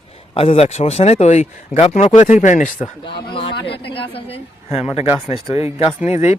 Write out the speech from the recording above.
আচ্ছা যাক, সমস্যা নেই। তো এই গাব তোমরা কোথা থেকে পেরে নিয়ে এসছো? হ্যাঁ, মাঠে গাছ নিয়ে এসছো। এই গাছ নিয়ে যেই।